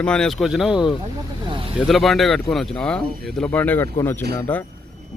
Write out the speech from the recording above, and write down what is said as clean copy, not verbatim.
వేసుకొచ్చినావు, ఎద్దుల బండే కట్టుకొని వచ్చినావా? ఎద్దుల బండే కట్టుకొని వచ్చిందంట.